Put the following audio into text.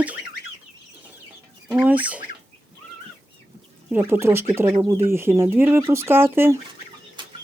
Ось. Вже потрошки треба буде їх і на двір випускати.